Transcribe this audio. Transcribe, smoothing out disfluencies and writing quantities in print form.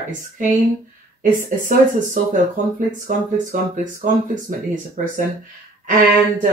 Is geen, is zoiets als zoveel conflicts, conflicts, conflicts, conflicts met deze persoon. En